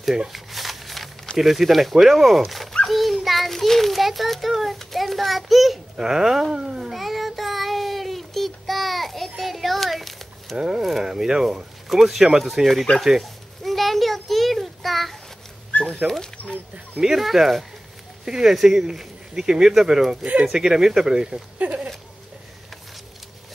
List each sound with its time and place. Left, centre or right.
0.3 s a sound: centre
1.4 s a child's voice: centre
5.9 s speech: centre
6.9 s child singing: centre
9.4 s a sound: centre
10.8 s speech: centre
13.0 s a sound: centre
16.0 s speech: right
16.4 s dog: left
17.2 s speech: centre
18.2 s speech: centre
21.6 s a sound: right